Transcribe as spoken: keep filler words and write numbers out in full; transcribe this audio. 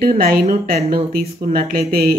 Nine ten తీసుకున్నట్లయితే.